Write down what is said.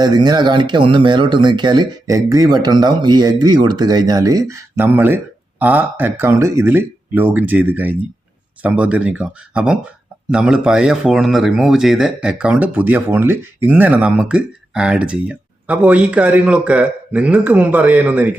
അതായത് ഇങ്ങനെ കാണിക്കുക, ഒന്ന് മേലോട്ട് നീക്കിയാൽ എഗ്രി ബട്ടൺ ഉണ്ടാവും. ഈ എഗ്രി കൊടുത്തു കഴിഞ്ഞാൽ നമ്മൾ ആ അക്കൗണ്ട് ഇതിൽ ലോഗിൻ ചെയ്ത് കഴിഞ്ഞ് സംഭവം തിരിഞ്ഞിക്കോ. അപ്പം നമ്മൾ പഴയ ഫോണിൽ നിന്ന് റിമൂവ് ചെയ്ത അക്കൗണ്ട് പുതിയ ഫോണിൽ ഇങ്ങനെ നമുക്ക് ആഡ് ചെയ്യാം. അപ്പോൾ ഈ കാര്യങ്ങളൊക്കെ നിങ്ങൾക്ക് മുമ്പ് അറിയാനൊന്നും എനിക്ക്.